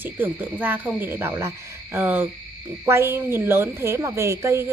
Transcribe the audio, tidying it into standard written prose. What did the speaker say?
Chị tưởng tượng ra, không thì lại bảo là quay nhìn lớn thế mà về cây.